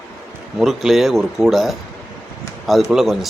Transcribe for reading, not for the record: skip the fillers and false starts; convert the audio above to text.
முறுக்குலேயே ஒரு கூடை, அதுக்குள்ளே கொஞ்சம்.